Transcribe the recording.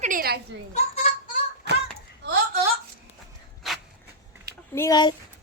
પકડી રાખજો એને. ઓ ઓ. નિકાલ.